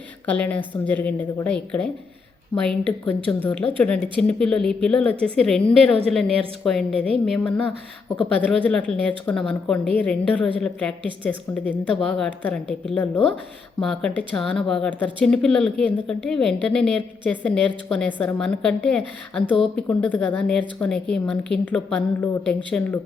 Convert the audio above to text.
కళ్యాణోత్సవం జరిగిండేది కూడా ఇక్కడే, మా ఇంటికి కొంచెం దూరంలో. చూడండి చిన్న పిల్లలు, ఈ పిల్లలు వచ్చేసి 2 రోజులే నేర్చుకోండేది. మేమన్నా ఒక 10 రోజులు అట్లా నేర్చుకున్నాం అనుకోండి, 2 రోజులు ప్రాక్టీస్ చేసుకుంటేది ఎంత బాగా ఆడతారంటే పిల్లలు మాకంటే చాలా బాగా ఆడతారు. చిన్న పిల్లలకి ఎందుకంటే వెంటనే నేర్పించేస్తే నేర్చుకునేస్తారు. మనకంటే అంత ఓపిక ఉండదు కదా నేర్చుకునేకి. మనకి ఇంట్లో పనులు, టెన్షన్లు.